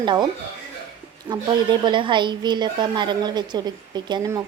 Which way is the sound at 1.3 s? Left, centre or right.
Centre.